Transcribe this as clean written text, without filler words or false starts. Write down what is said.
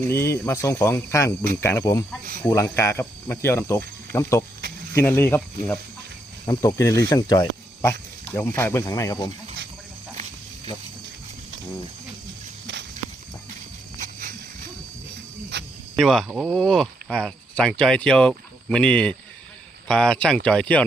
นี้มาส่งของข้างบึงกาฬครับผมภูลังกาครับมาเที่ยวน้ำตก น้ำตกกินนารีครับนี่ครับ น้ำตกกินนารีช่างจ่อยไปเดี๋ยวผมพาไปเบื้องข้างในครับผม ครับ ไป นี่วะโอ้พาสั่งจอยเที่ยวมื้อนี้ พาช่างจอยเที่ยว